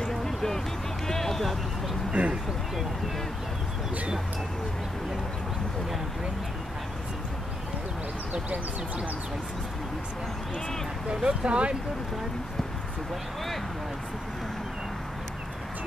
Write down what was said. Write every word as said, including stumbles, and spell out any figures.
He goes, I drive this one. I said, I can drive this one. Yeah, Brandon's been practicing for a little bit, but then since he got his license three weeks ago, he hasn't practiced. No time. Did he go to driving school? So what happened was.